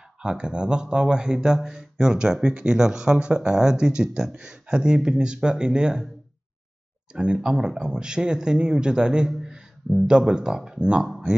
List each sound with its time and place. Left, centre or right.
0.2 s speech: centre
7.1 s speech: centre